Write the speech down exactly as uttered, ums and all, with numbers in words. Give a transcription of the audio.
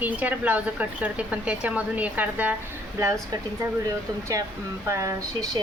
तीन चार blouse cut करते, पण त्याच्यामधून एक अर्धा ब्लाऊज कटिंगचा व्हिडिओ तुमच्या पाशी.